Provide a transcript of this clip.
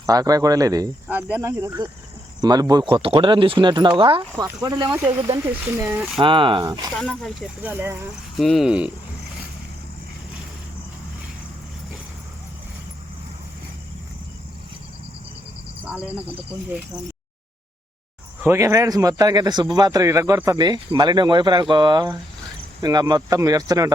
ఆకరాయి కూడా లేదు. అదే నాకు ఇది వద్దు. మళ్ళీ కొత్త కూడా తీసుకున్నట్టున్నావుగా. కొత్త కోడలేమో తెగుద్దని తీసుకున్నా. కానీ నాకు అది చెట్టుగాలే. బాగాలే, నాకు అంత ఫోన్ చేశాను. ఓకే ఫ్రెండ్స్, మొత్తానికైతే సుబ్బు మాత్రం ఇరగొడుతుంది. మళ్ళీ నేను పోయిపోయినా అనుకో, ఇంకా మొత్తం ఏడుస్తూనే ఉంటాను.